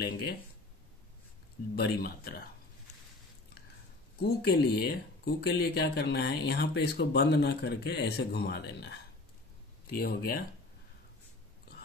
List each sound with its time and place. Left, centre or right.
0.0 s speech: left
1.8 s speech: left
4.2 s speech: left